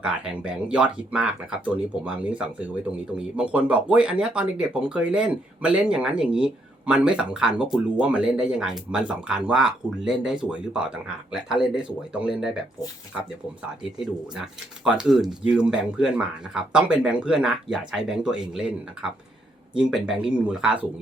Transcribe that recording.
กาแทงแบงค์ยอดฮิตมากนะครับตัวนี้ผมวางลิงก์สั่งซื้อไว้ตรงนี้ตรงนี้ บางคนบอกโอ้ยอันเนี้ยตอนเด็กๆผมเคยเล่น มันเล่นอย่างนั้นอย่างนี้ มันไม่สำคัญว่าคุณรู้ว่ามันเล่นได้ยังไง มันสำคัญว่าคุณเล่นได้สวยหรือเปล่าต่างหาก และถ้าเล่นได้สวยต้องเล่นได้แบบผมนะครับ เดี๋ยวผมสาธิตให้ดูนะ ก่อนอื่นยืมแบงค์เพื่อนมานะครับ ต้องเป็นแบงค์เพื่อนนะ อย่าใช้แบงค์ตัวเองเล่นนะครับ ยิ่งเป็นแบงค์ที่มีมูลค่าสูง